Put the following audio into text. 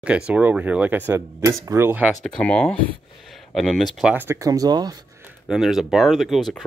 Okay, so we're over here. Like I said, this grill has to come off, and then this plastic comes off. Then there's a bar that goes across.